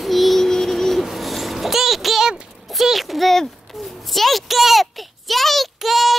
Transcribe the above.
Jacob, Jacob, Jacob, Jacob.